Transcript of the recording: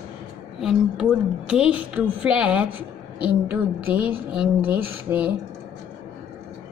And put these two flags into this in this way.